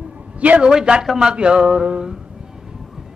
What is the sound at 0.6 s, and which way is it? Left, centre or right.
A man's voice, centre.